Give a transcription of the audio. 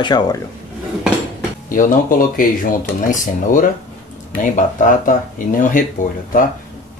Haja óleo. E eu não coloquei junto nem cenoura, nem batata e nem o repolho, tá?